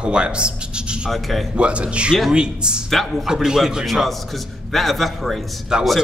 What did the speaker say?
Wipes. Okay. Worked a treat. Yeah, that will probably work on trousers because that evaporates. That works.